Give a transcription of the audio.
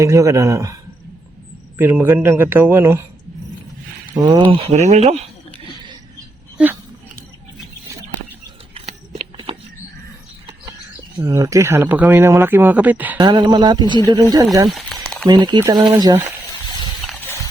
Ka na. Pero magandang katawan, oh. Oh, galing mo dong. Okay, hanap pa kami ng malaki, mga kapit. Hanap naman natin si Dudong dyan. May nakita na naman siya.